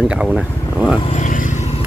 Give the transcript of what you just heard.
Cầu nè. Đó.